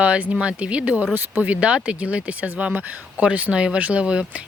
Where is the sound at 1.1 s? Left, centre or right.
Right.